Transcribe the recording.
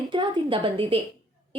ನಿದ್ರಾದಿಂದ ಬಂದಿದೆ.